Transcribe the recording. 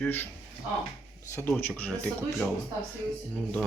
Чуєш? А, Садочок же ти купляла. садочок остався і ось. Ну да.